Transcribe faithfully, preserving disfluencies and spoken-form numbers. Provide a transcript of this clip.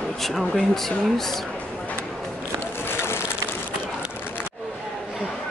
which I'm going to use.